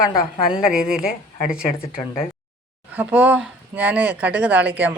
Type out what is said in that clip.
കണ്ടോ, നല്ല രീതിയിൽ അടിച്ചെടുത്തിട്ടുണ്ട്. അപ്പോൾ ഞാൻ കടുക് താളിക്കാൻ.